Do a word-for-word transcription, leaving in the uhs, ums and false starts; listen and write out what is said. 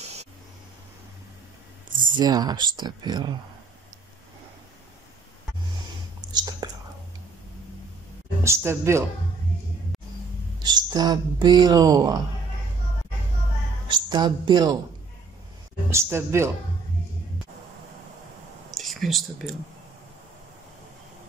Sehr stabil. Stabil. Stabil. Stabil. Stabil. Stabil. Ich bin stabil.